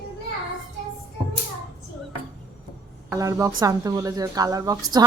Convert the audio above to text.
Colour box আনতে বলেছে, colour বক্সটা।